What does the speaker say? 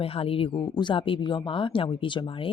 မယ့်ဟာလေးတွေကိုဦးစားပေးပြီးတော့မှမျှဝေပေးချင်ပါတယ်။